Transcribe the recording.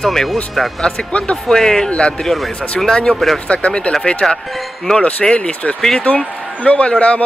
Eso me gusta. ¿Hace cuánto fue la anterior vez? Hace un año, pero exactamente la fecha no lo sé. Listo, Spiritum. Lo valoramos.